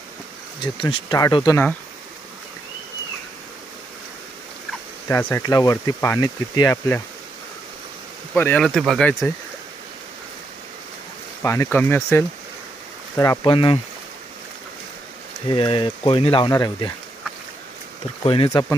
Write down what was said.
जिथून स्टार्ट होतो ना त्या साईडला वरती पाणी किती आहे आपल्या पर्याला ते बघायचं आहे. पाणी कमी असेल तर आपण हे कोयनी लावणार आहे उद्या. तर कोयनीचा पण.